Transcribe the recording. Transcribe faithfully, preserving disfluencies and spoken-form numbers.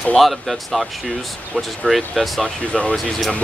A lot of dead stock shoes, which is great. Dead stock shoes are always easy to move.